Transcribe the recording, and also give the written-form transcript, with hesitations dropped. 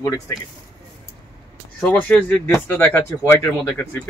Boutiques থেকে। সর্বশেষ যে ড্রেসটা দেখাচ্ছি হোয়াইটের মধ্যে একটা থ্রি।